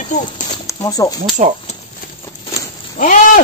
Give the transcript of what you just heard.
Mosok, mosok.